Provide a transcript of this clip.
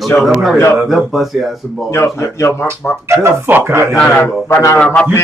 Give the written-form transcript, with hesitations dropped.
They'll bust your ass in ball. Yo, my Get the fuck out of here. Nah, my